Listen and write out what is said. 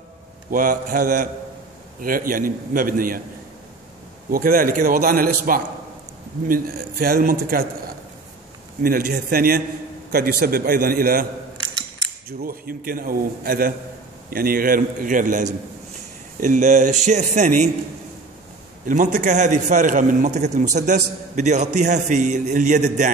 وهذا غير يعني ما بدنا إياه. وكذلك إذا وضعنا الإصبع في هذه المنطقة من الجهة الثانية قد يسبب أيضا إلى جروح يمكن أو أذى يعني غير لازم. الشيء الثاني، المنطقة هذه الفارغة من منطقة المسدس بدي أغطيها في اليد الداعمة.